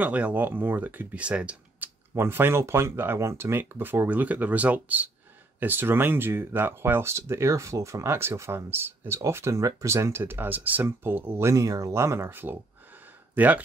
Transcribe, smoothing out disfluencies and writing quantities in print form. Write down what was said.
Definitely a lot more that could be said. One final point that I want to make before we look at the results is to remind you that whilst the airflow from axial fans is often represented as simple linear laminar flow, the